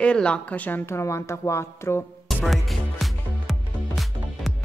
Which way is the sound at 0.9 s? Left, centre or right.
Left.